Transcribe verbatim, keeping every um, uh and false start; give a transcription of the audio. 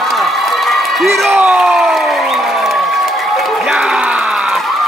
Hero! Yeah.